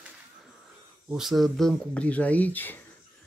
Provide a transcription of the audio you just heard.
O să dăm cu grijă aici.